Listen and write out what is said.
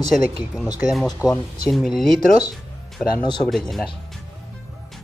De que nos quedemos con 100 mililitros para no sobrellenar.